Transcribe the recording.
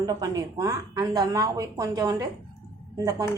உருண்டை பண்ணியிருக்கோம். அந்த மாவை கொஞ்சோண்டு இந்த கொஞ்சம்.